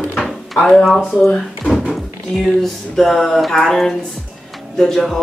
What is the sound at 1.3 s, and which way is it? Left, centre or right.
Drawer open or close, centre.